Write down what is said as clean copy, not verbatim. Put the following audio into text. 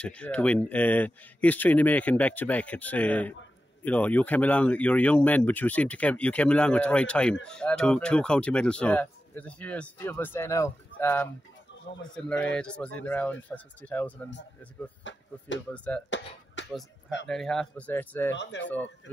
To win. History in the making, back to back. It's you know, you came along. You're a young man, but you seem to came along at the right time. Two county medals now. Yeah, there's a few of us there now. Similar age, I suppose, in around, I suppose, 2000, and there's a good few of us that was nearly half of us there today. So.